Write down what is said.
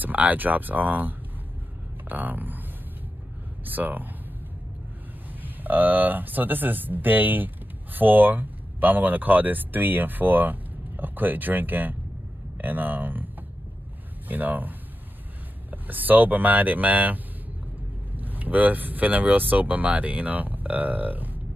Some eye drops on. So this is day 4, but I'm going to call this 3 and 4 of quit drinking. And, you know, sober-minded, man. Feeling real sober-minded, you know.